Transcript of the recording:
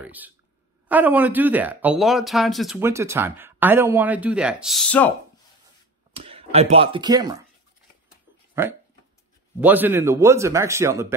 I don't want to do that. A lot of times it's wintertime. I don't want to do that. So I bought the camera, right? Wasn't in the woods. I'm actually out in the